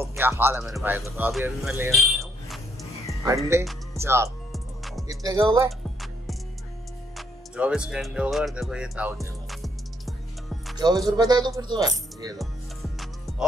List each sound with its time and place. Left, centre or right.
0.0 s music: centre
3.9 s speech: centre
4.5 s music: centre
5.0 s speech: centre
5.7 s music: centre
10.8 s speech: centre